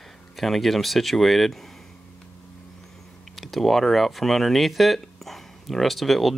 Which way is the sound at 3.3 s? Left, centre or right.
Centre.